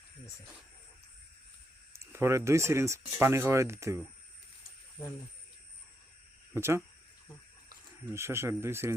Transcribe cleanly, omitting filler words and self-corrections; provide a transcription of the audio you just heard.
পরে 2 সিরিঞ্জ পানি খাওয়াই দিতে হবে, বুঝছো? শেষে 2 সিরিঞ্জ।